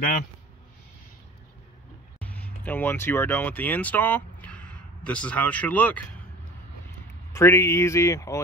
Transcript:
Down. And once you are done with the install, this is how it should look. Pretty easy.